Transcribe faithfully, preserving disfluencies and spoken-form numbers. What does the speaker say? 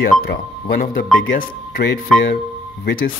Yatra, one of the biggest trade fair which is